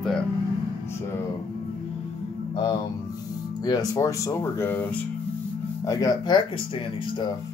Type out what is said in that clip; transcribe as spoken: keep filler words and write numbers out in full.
That. So, um, yeah, as far as silver goes, I got Pakistani stuff.